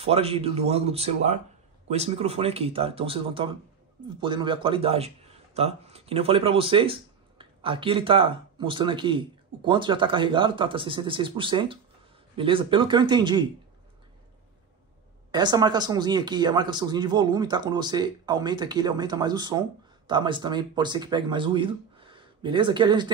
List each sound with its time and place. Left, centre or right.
0.0 s a man's voice: centre
15.3 s a man's voice: centre